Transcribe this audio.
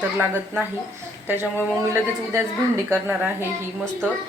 तर लागत नाही. त्याच्यामुळे मग मी लगेच उद्याच भेंडी करणार आहे ही मस्त.